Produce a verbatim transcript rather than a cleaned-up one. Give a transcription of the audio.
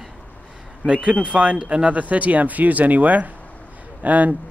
And they couldn't find another thirty amp fuse anywhere, and